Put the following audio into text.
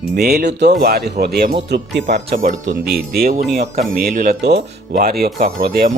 మేలుతో వారి హృదయము తృప్తిపరచబడుతుంది. దేవుని యొక్క మేలులతో వారి యొక్క హృదయము.